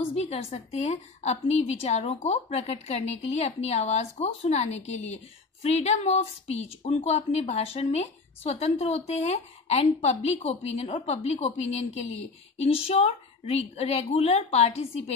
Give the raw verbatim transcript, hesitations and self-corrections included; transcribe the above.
भी कर सकते हैं अपनी विचारों को प्रकट करने के लिए, अपनी आवाज़ को सुनाने के लिए। Freedom of speech, उनको अपने भाषण में स्वतंत्र होते हैं। And public opinion, और पब्लिक ओपिनियन के लिए। Ensure regular participation.